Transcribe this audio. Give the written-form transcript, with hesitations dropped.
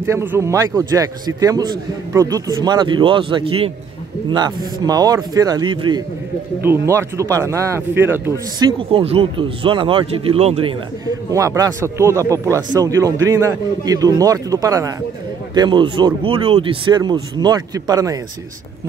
Temos o Michael Jackson e temos produtos maravilhosos aqui na maior feira livre do norte do Paraná, feira dos cinco conjuntos, Zona Norte de Londrina. Um abraço a toda a população de Londrina e do norte do Paraná. Temos orgulho de sermos norte paranaenses.